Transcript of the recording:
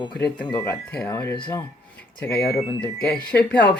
그랬던 것 같아요. 그래서 제가 여러분들께 실패 없이.